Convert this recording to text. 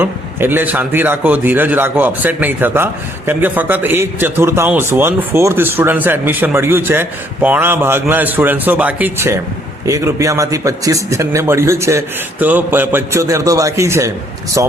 એટલે શાંતિ રાખો, ધીરજ રાખો, અપસેટ નહીં થતા, કેમ કે ફક્ત એક ચતુર્થાંશ, 1/4 સ્ટુડન્ટ્સે એડમિશન મળ્યું છે. પોણા ભાગના સ્ટુડન્ટ્સો બાકી જ છે. 1 રૂપિયામાંથી 25 જણને મળ્યું છે તો 75 તો બાકી છે.